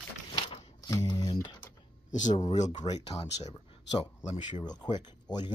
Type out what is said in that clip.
And this is a real great time saver. So let me show you real quick. All you're